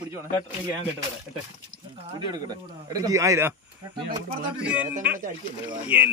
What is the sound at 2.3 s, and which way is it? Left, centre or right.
Speech, centre.